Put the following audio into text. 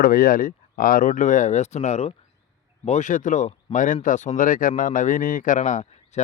వేయాలి. ఆ రోడ్లు వేస్తున్నారు. భవిష్యత్తులో మరింత సుందరీకరణ, నవీనీకరణ.